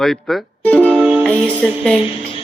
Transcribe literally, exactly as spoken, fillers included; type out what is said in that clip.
Ayıptı. I used to think.